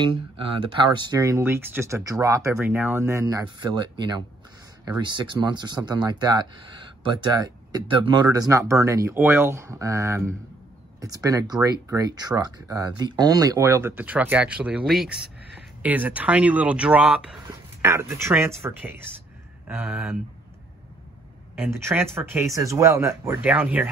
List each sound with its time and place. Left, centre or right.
0.0 s speech: centre
15.1 s a sound: right
15.8 s speech: centre
21.5 s speech: centre